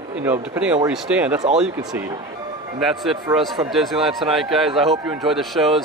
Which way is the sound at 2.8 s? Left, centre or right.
Centre.